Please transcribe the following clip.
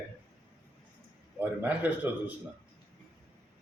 వారి మేనిఫెస్టో చూసిన.